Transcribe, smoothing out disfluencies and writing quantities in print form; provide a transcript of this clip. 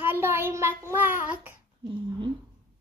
อร่อยมากๆ อืม